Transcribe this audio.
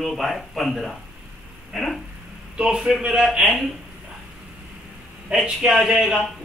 Bye 15, है ना। तो फिर मेरा NH क्या आ जाएगा?